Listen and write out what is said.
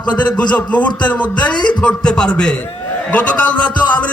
আপনাদের গুজব মুহূর্তের মধ্যেই ধরতে পারবে। গতকাল রাতেও আমি।